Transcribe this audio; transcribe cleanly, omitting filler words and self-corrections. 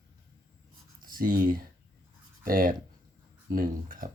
4 8 1 ครับ